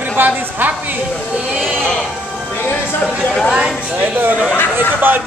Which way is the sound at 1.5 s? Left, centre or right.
Right.